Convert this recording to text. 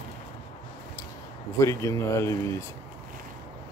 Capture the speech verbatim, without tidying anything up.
В оригинале весь.